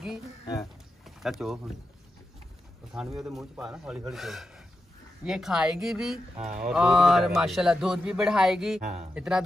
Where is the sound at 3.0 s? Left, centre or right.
Centre.